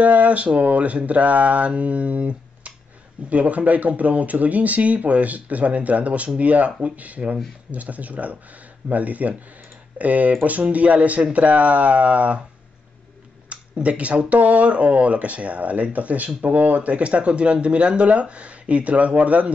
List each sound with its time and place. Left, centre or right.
0.0 s speech: right
13.5 s speech: right